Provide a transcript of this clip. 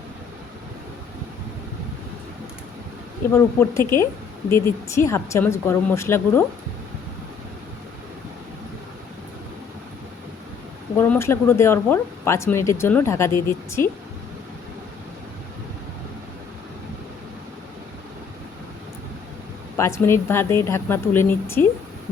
এবার উপর থেকে দিয়ে দিচ্ছি হাফ চামচ গরম মশলা গুঁড়ো। গরম মশলা গুঁড়ো দেওয়ার পর 5 মিনিটের জন্য ঢাকা দিয়ে দিচ্ছি। 5 মিনিট বাদে ঢাকনা তুলে নিচ্ছি।